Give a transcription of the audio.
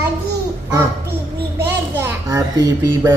Happy.